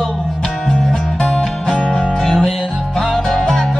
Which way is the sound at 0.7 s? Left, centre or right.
Centre.